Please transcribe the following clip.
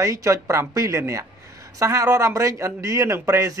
3.7 លាននាក់។ សហរដ្ឋអាមេរិក ឥណ្ឌា និងប្រេស៊ី